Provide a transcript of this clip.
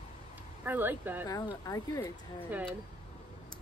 I like that. I give it a 10. 10.